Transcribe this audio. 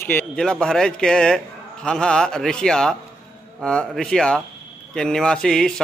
के जिला बहराइच के थाना रिसिया के निवासी।